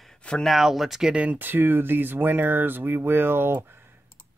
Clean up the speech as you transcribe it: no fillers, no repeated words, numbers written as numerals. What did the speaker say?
For now, let's get into these winners. We will